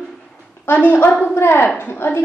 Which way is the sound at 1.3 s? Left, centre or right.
Left.